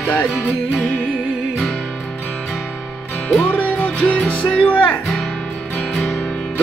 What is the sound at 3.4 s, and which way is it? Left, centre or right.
Music, left.